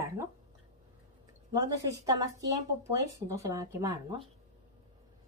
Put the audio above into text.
¿No? No necesita más tiempo, pues, no se van a quemar, ¿no?